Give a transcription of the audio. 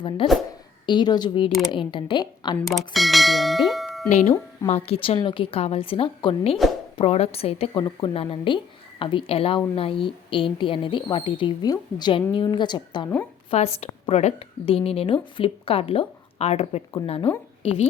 Wonders. ఈరోజు video ఏంటంటే unboxing video అండి. నేను మా కిచెన్లోకి కావాల్సిన కొన్ని ప్రోడక్ట్స్ అయితే కొనుక్కున్నానండి. అవి ఎలా ఉన్నాయి ఏంటి అనేది వాటి రివ్యూ జెన్యూన్గా చెప్తాను. ఫస్ట్ ప్రోడక్ట్, దీన్ని నేను ఫ్లిప్కార్ట్లో ఆర్డర్ పెట్టుకున్నాను. ఇవి.